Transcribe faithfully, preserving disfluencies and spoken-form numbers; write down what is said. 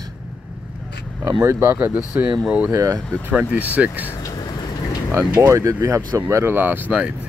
I'm right back at the same road here, the twenty-six. And boy, did we have some weather last night.